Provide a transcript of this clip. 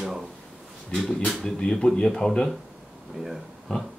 No. Do you put ear powder? Yeah. Huh?